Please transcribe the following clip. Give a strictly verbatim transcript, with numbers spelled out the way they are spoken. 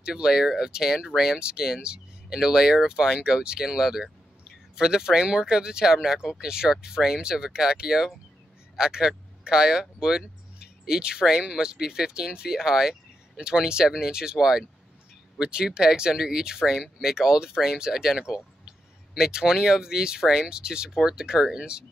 Layer of tanned ram skins and a layer of fine goatskin leather. For the framework of the tabernacle, construct frames of acacia, acacia wood. Each frame must be fifteen feet high and twenty-seven inches wide. With two pegs under each frame, make all the frames identical. Make twenty of these frames to support the curtains.